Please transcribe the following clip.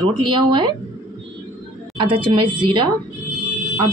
अखरोट लिया हुआ है, आधा चम्मच ज़ीरा, आधा।